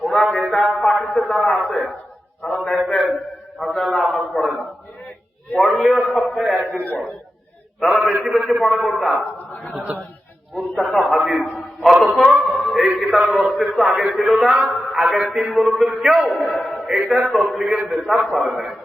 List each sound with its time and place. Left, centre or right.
0.0 s a man's voice: centre
5.5 s a man's voice: centre
6.7 s a man's voice: left
7.8 s a man's voice: centre
10.5 s a man's voice: centre